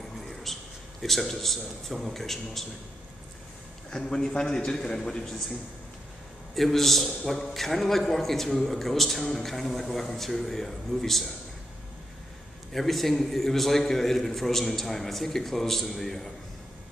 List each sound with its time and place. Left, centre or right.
0.3 s a sound: centre
1.0 s a man's voice: centre
3.9 s a man's voice: centre
6.5 s a man's voice: centre
12.7 s a man's voice: centre